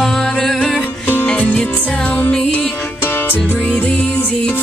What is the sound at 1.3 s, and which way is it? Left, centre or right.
Music, left.